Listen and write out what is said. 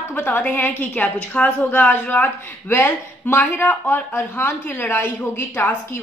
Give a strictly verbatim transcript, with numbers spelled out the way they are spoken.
आपको बताते हैं कि क्या कुछ खास होगा आज रात। वेल, माहिरा और अरहान की लड़ाई होगी टास्क की।